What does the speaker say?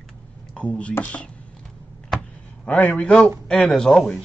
Coolsies. All right, here we go. And as always,